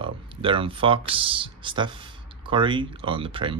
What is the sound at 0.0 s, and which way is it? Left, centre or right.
Speech, centre.